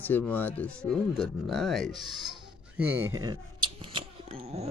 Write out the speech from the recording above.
সুন্দর, নাইস।